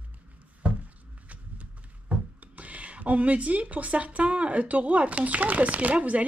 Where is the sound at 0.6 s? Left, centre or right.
Right.